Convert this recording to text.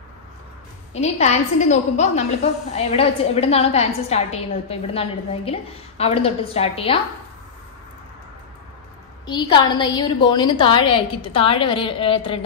ഇനി പാൻസിന്റെ നോക്കുമ്പോൾ നമ്മളിപ്പോൾ എവിടെ നിന്നാണോ പാൻസ് സ്റ്റാർട്ട് ചെയ്യുന്നത്, ഇപ്പോൾ ഇവിടെ നിന്നാണ് ഇടുന്നതെങ്കിൽ അവിടെ തൊട്ട് സ്റ്റാർട്ട് ചെയ്യുക. ഈ കാണുന്ന ഈ ഒരു ബോണിന് താഴെ ആക്കിയിട്ട് താഴെ വരെ എത്ര.